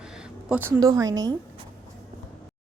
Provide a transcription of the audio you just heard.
পছন্দ হয় নাই।